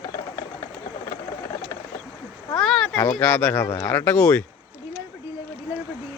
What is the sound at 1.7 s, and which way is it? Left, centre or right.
Wild animals, left.